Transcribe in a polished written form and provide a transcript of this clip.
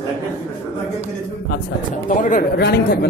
আচ্ছা আচ্ছা, তখন এটা রানিং থাকবে।